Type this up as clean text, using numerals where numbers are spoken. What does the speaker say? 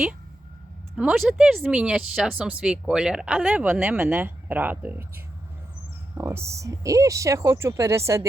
Може, теж змінять з часом свій колір, але вони мене радують. Ось. І ще хочу пересадити.